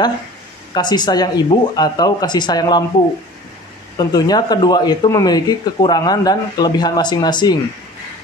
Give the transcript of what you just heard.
Kasih sayang ibu atau kasih sayang lampu. Tentunya kedua itu memiliki kekurangan dan kelebihan masing-masing.